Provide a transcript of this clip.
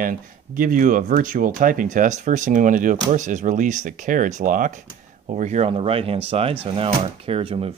And give you a virtual typing test. First thing we want to do, of course, is release the carriage lock over here on the right-hand side. So now our carriage will move